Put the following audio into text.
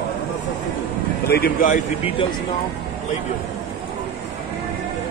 Palladium, guys, the Beatles now. Palladium.